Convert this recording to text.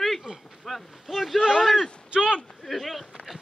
John! John!